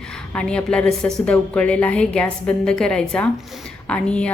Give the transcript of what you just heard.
आणि आपला रस्सासुद्धा उकळलेला आहे. गॅस बंद करायचा आणि.